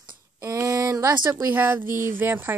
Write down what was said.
And last up we have the Vampire.